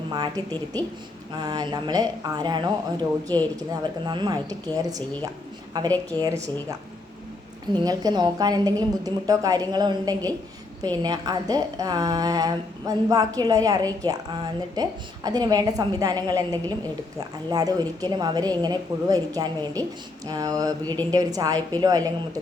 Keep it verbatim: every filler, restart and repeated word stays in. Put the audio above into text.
മാറ്റി തിരുത്തി നമ്മൾ ആരാണോ രോഗിയായിരിക്കുന്നത് അവർക്ക് നന്നായിട്ട് കെയർ ചെയ്യുക, അവരെ കെയർ ചെയ്യുക. നിങ്ങൾക്ക് നോക്കാൻ എന്തെങ്കിലും ബുദ്ധിമുട്ടോ കാര്യങ്ങളോ ഉണ്ടെങ്കിൽ പിന്നെ അത് ബാക്കിയുള്ളവരെ അറിയിക്കുക. എന്നിട്ട് അതിന് വേണ്ട സംവിധാനങ്ങൾ എന്തെങ്കിലും എടുക്കുക. അല്ലാതെ ഒരിക്കലും അവരെ ഇങ്ങനെ പുഴുവരിക്കാൻ വേണ്ടി വീടിൻ്റെ ഒരു ചായ്പിലോ അല്ലെങ്കിൽ മുറ്റ.